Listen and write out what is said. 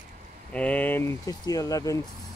50 11th.